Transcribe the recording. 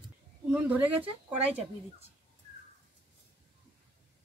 উনুন ধরে গেছে, কড়াই চাপিয়ে দিচ্ছি।